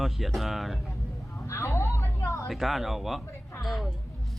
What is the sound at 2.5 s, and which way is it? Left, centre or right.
Speech, centre.